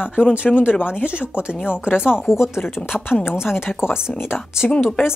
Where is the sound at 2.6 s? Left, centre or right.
Left.